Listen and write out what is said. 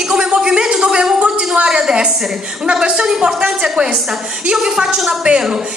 Come movimento dobbiamo continuare ad essere. Una questione importante è questa. Io vi faccio un appello.